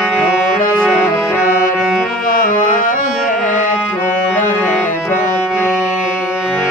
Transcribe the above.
थोड़ा सा प्यार हुआ है, थोड़ा है बाकी।